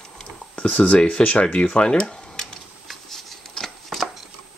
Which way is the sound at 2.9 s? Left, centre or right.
Centre.